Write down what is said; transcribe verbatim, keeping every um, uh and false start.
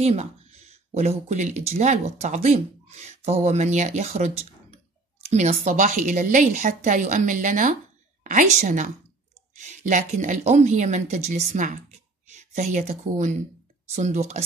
قيمة وله كل الإجلال والتعظيم، فهو من يخرج من الصباح إلى الليل حتى يؤمن لنا عيشنا. لكن الأم هي من تجلس معك، فهي تكون صندوق.